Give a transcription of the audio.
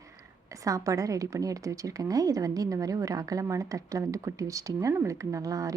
சாப்பாடை ரெடி பண்ணி எடுத்து வச்சுருக்கேங்க. இதை வந்து இந்த மாதிரி ஒரு அகலமான தட்டில் வந்து கொட்டி வச்சிட்டிங்கன்னா நம்மளுக்கு நல்லா ஆறி.